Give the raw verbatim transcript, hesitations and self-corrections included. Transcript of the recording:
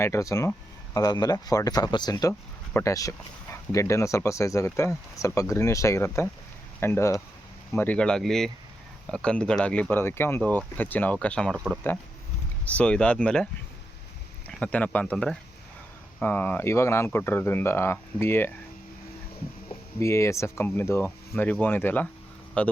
Nitrogen, ಅದಾದಮೇಲೆ forty five percent potash. ಗೆಡ್ಡೆನೂ ಸ್ವಲ್ಪ size ಆಗುತ್ತೆ, ಸ್ವಲ್ಪ ಗ್ರೀನಿಶ್ ಆಗಿರುತ್ತೆ. ಆ್ಯಂಡ್ ಮರಿಗಳಾಗಲಿ ಕಂದುಗಳಾಗಲಿ ಬರೋದಕ್ಕೆ ಒಂದು ಹೆಚ್ಚಿನ ಅವಕಾಶ ಮಾಡಿಕೊಡುತ್ತೆ. ಸೊ ಇದಾದಮೇಲೆ ಮತ್ತೇನಪ್ಪ ಅಂತಂದರೆ, ಇವಾಗ ನಾನು ಕೊಟ್ಟಿರೋದ್ರಿಂದ B A B A S F ಕಂಪ್ನಿದು ಮೆರಿಬೋನ್ ಇದೆಯಲ್ಲ, ಅದು.